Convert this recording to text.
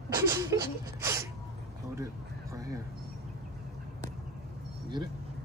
Hold it right here. You get it?